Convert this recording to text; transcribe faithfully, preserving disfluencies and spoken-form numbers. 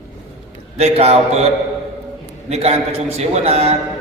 ได้กล่าวเปิด ในการประชุมเสวนา